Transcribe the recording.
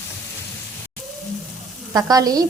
தக்காளி.